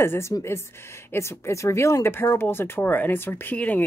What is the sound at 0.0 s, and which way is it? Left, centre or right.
A woman's voice, left.